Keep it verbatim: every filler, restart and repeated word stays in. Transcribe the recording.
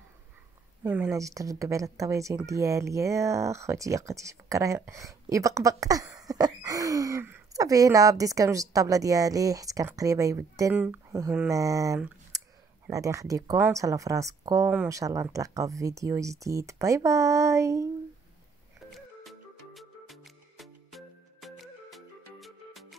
المهم هنا جيت نرقب على الطويجين ديالي، يا خوتي يا خوتي شوفوا راه يبقبق. صافي هنا بديت كنوجد الطابله ديالي حيت كان قريبه يودن. المهم هنا غادي نخليكم، تهلاو في راسكم وان شاء الله نتلاقاو في فيديو جديد. bye bye.